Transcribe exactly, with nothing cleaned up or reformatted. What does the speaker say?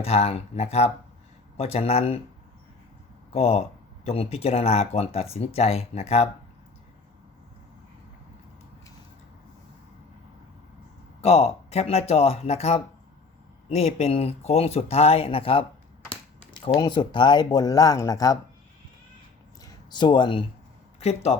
ทางนะครับ เพราะฉะนั้น ก็จงพิจารณาก่อนตัดสินใจนะครับ ก็แคปหน้าจอนะครับ นี่เป็นโค้งสุดท้ายนะครับ โค้งสุดท้ายบนล่างนะครับ ส่วน คลิปต่อ